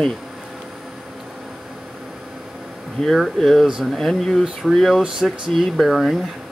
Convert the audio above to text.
Here is an NU306E bearing.